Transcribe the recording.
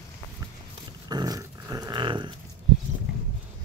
(no speech)